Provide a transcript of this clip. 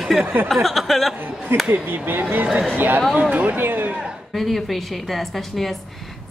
Baby baby tu GRB Junior. Really appreciate that, especially as